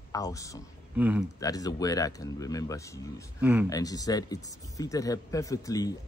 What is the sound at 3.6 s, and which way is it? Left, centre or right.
Speech, centre.